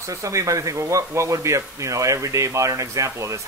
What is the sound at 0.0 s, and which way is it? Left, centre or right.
Speech, right.